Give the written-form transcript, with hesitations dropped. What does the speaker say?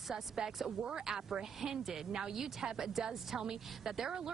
Suspects were apprehended. Now, UTEP does tell me that they're alert.